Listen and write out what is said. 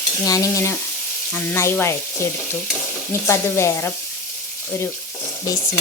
ഞാനിങ്ങനെ നന്നായി വഴറ്റിയെടുത്തു. ഇനിയിപ്പോൾ അത് വേറെ ഒരു ബേസിനിൽ.